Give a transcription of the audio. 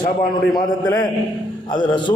ஷாபானுடைய மாதத்தில் அது.